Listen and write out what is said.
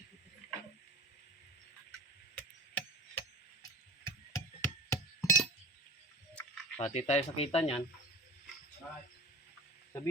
Pati tayo sa kita niyan. Sabi.